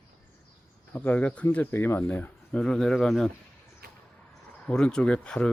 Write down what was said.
아까 여기가 큰 잿배기 맞네요. 여기로 내려가면 오른쪽에 바로.